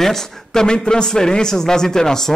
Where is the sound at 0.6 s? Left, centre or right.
Centre.